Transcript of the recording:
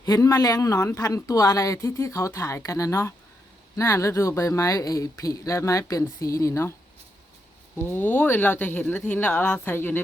เห็นแมลงหนอนพันตัวอะไรที่เขาถ่ายกันนะเนาะ หน้าฤดูใบไม้ไอ้ผลิและไม้เปลี่ยนสีนี่เนาะ โอ้ยเราจะเห็นแล้วทีนี้เราใส่อยู่ใน